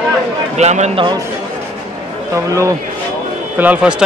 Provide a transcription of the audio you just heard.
Glamour in the house. सब लोग फिलहाल फर्स्ट।